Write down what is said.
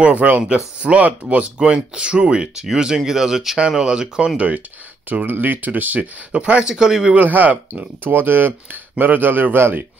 Overwhelmed. The flood was going through it, using it as a channel, as a conduit to lead to the sea. So practically we will have toward the Meradalir Valley.